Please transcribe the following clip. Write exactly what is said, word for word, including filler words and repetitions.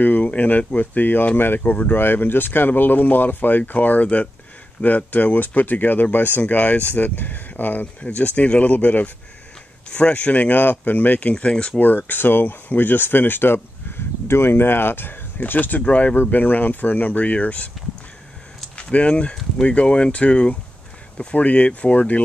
In it with the automatic overdrive, and just kind of a little modified car that that uh, was put together by some guys that uh, it just needed a little bit of freshening up and making things work. So we just finished up doing that. It's just a driver, been around for a number of years. Then we go into the forty-eight Ford.